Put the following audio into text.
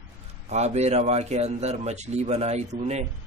आबे रवा के अंदर मछली बनाई तूने।